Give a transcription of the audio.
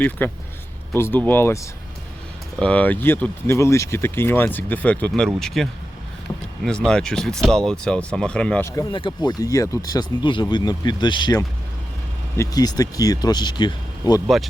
Плівка поздувалась. Є тут невеличкий такий нюансик, дефект тут на ручки. Не знаю, щось відстала оця от сама хромяшка. Ну, на капоті є, тут зараз не дуже видно під дощем. Якісь такі трошечки, от бачите.